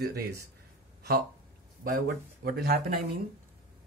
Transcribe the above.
Rays. How, by what will happen, I mean,